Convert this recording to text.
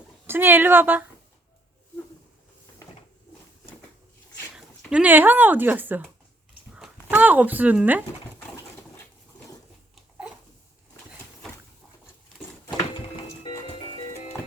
준이야, 일로 와봐. 윤우야, 형아 어디 갔어? 형아가 없어졌네?